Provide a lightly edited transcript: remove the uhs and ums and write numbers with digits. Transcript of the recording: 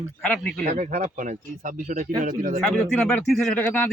খারাপ নি কইলাম। টাকা খারাপ কেন? তুই 2600 টাকা কিনে 3000। 2600 300 টাকা না।